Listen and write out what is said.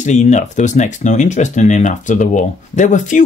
Enough, there was next to no interest in him after the war. There were few